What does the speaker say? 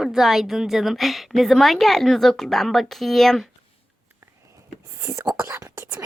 Buradaydın canım. Ne zaman geldiniz okuldan bakayım? Siz okula mı gitmediniz?